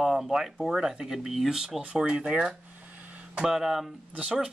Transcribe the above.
on Blackboard. I think it'd be useful for you there. But the source